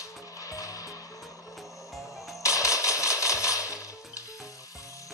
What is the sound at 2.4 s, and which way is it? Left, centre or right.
Music, left.